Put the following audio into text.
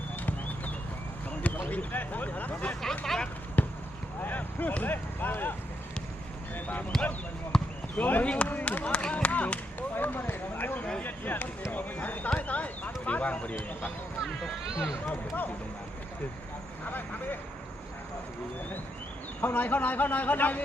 พอดีว่างพอดีไป อยู่โรงงาน เข้าในเข้าในเข้าในเข้าใน